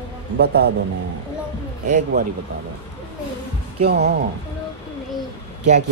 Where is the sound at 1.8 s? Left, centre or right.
Right.